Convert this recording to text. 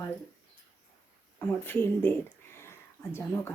আমার ফ্রেন্ডদের। আর জানো।